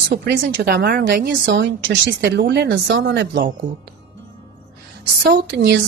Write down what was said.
Surprizën që ka marrë nga një zonjë që shiste lule në zonën e Bllokut. Sot një.